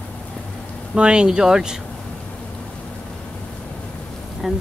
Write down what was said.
Morning, George. And